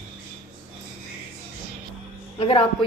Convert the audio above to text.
अगर आपको।